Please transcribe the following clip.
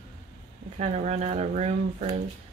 I kind of run out of room for